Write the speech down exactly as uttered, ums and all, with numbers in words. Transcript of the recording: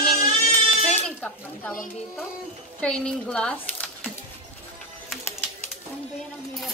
Training cup ba ang tawag dito? Training glass. Ano ba yan? Ang hirap.